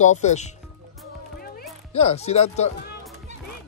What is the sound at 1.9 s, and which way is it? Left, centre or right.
Speech, centre.